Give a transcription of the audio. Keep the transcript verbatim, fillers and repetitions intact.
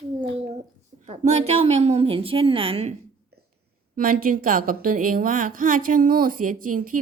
ไม่รู้ เมื่อเจ้าแมงมุมเห็นเช่นนั้น มันจึงกล่าวกับตนเองว่า ข้าช่างโง่เสียจริงที่